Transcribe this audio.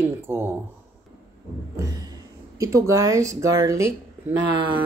Ko. Ito guys, garlic na.